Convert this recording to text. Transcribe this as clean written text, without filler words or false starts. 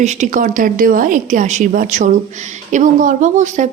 সৃষ্টিকর্তার দেওয়া একটি আশীর্বাদ স্বরূপ এবং গর্ভাবস্থায়।